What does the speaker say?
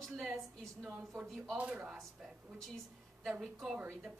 Less is known for the other aspect, which is the recovery, the